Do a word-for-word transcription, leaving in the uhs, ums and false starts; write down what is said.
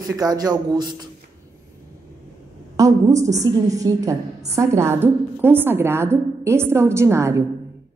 Significado de Augusto? Augusto significa sagrado, consagrado, extraordinário.